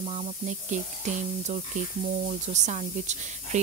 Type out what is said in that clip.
तमाम अपने cake tins और केक मोल्ड्स और सैंडविच।